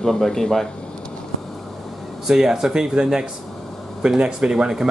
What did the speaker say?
Blumberg anyway. So yeah, so I think for the next video when I come